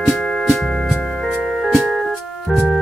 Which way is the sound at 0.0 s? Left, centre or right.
Centre.